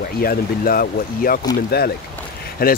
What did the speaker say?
Wa billah wa iyyakum min dhalik. And as